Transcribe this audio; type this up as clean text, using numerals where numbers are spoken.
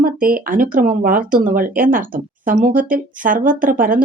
ധർമ്മത്തെ അനുക്രമം വളർത്തുന്നവൾ എന്നർത്ഥം. സമൂഹത്തിൽ സർവത്ര പരന്നു.